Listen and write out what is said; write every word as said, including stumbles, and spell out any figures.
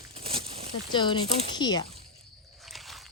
จะเจอนี่ต้องเขี่ย